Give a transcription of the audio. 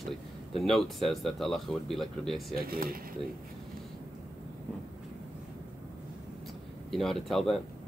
The note says that the halacha would be like Rabbi Yossi HaGlili. You know how to tell that?